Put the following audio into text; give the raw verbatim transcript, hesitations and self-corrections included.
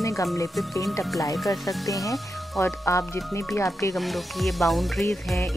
अपने गमले पे पेंट अप्लाई कर सकते हैं और आप जितनी भी आपके गमलों की ये बाउंड्रीज़ हैं।